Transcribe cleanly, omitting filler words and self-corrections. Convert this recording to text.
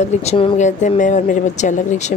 रिक्शे में गए थे, मैं और मेरे बच्चे अलग रिक्शे।